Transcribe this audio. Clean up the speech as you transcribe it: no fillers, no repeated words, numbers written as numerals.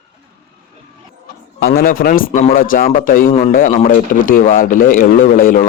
അങ്ങനെ ഫ്രണ്ട്സ്, നമ്മുടെ ചാമ്പത്തൈയും കൊണ്ട് നമ്മുടെ ഇട്ടിരുത്തി വാർഡിലെ എള്ളുവിളയിലുള്ള